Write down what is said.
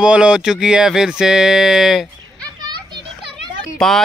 Ball हो चुकी है फिर से। 5।